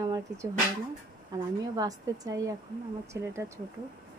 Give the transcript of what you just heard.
আমার কিছু হয় না। আর আমিও বাঁচতে চাই এখন, আমার ছেলেটা ছোট।